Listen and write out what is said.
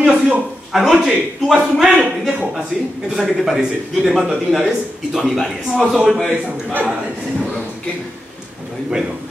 Ha sido anoche, tú hace un año, pendejo. ¿Ah, sí? Entonces, ¿qué te parece? Yo te mato a ti una vez y tú a mí varias. No soy para esa huevada. ¿Qué? Bueno.